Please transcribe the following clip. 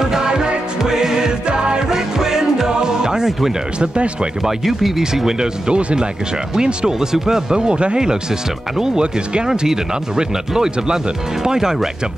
Direct with Direct Windows. Direct Windows, the best way to buy UPVC windows and doors in Lancashire. We install the superb Bowater Halo system, and all work is guaranteed and underwritten at Lloyd's of London. Buy direct and